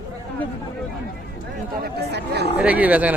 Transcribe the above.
এটা কি বেচা?